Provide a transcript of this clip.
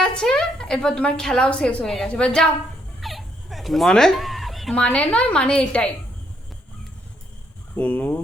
গেছে, এরপর তোমার খেলাও শেষ হয়ে গেছে, এবার যাও। মানে? মানে নয়, মানে এটাই। কোনো।